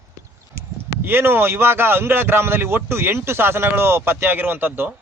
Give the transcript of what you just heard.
ಏನು ಇವಾಗ ಅಂಗಳ ಗ್ರಾಮದಲ್ಲಿ ಒಟ್ಟು 8 ಶಾಸನಗಳು ಪತ್ತೆಯಾಗಿರುವಂಥದ್ದು.